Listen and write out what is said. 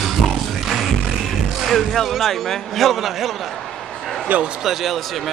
It was a hell of a night, man. Hell of a night, hell of a night. Yo, it's Pleasure Ellis here, man.